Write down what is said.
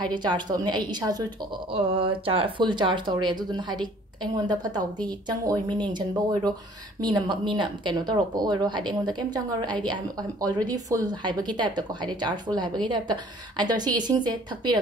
ꯍꯥꯏꯗꯤ ꯆꯥꯔꯖ ꯇꯧꯕꯅꯦ, ꯑꯩ ꯏꯁꯥꯁꯨ ꯐꯨꯜ ꯆꯥꯔꯖ ꯇꯧꯔꯦ꯫ ꯑꯗꯨꯗꯨꯅ ꯍꯥꯏꯗꯤ ꯑꯩꯉꯣꯟꯗ ꯐꯠꯇ ꯍꯥꯎꯗꯤ ꯆꯪꯉꯛꯑꯣꯏ, ꯃꯤꯅ ꯌꯦꯡꯁꯤꯟꯕ ꯑꯣꯏꯔꯣ, ꯃꯤꯅ ꯀꯩꯅꯣ ꯇꯧꯔꯛꯄ ꯑꯣꯏꯔꯣ, ꯍꯥꯏꯗꯤ ꯑꯩꯉꯣꯟꯗ ꯀꯩꯝ ꯆꯪꯉꯔꯣꯏ꯫ ꯍꯥꯏꯗꯤ I'm already full ꯍꯥꯏꯕꯒꯤ ꯇꯥꯏꯞꯇꯀꯣ, ꯍꯥꯏꯗꯤ ꯆꯥꯔꯖ ꯐꯨꯜ ꯍꯥꯏꯕꯒꯤ ꯇꯥꯏꯞꯇ꯫ ꯑꯗꯣ ꯁꯤ ꯏꯁꯤꯡꯁꯦ ꯊꯛꯄꯤꯔꯒ꯫